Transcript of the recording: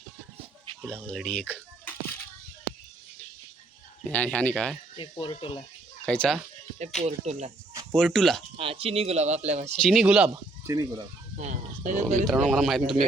Already एक ह्याने काय? ते पोर्टोला. खायचा. ते पोर्टोला. पोर्टुला. हा, चिनी गुलाब आपल्या भाषेत. चिनी गुलाब. चिनी गुलाब. हा. हो, मित्रांनो, मला माहित नाही तुम्ही.